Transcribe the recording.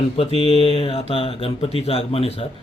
आता गणपतीचं आगमन आहे सर.